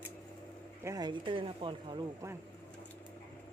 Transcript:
เดี๋ยวให้อีตื่นมาป้อนข้าวลูกมัน